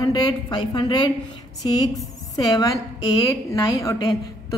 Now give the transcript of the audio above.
100, 500, 6, 7, 8, 9 और 10। तो।